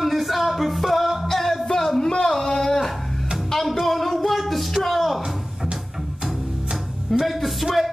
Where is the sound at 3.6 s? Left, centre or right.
Centre.